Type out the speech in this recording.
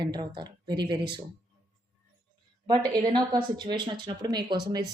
Enter అవుతారు very very soon. But ఏదైనా ఒక సిచ్యువేషన్ వచ్చినప్పుడు మీకోసం మీరు.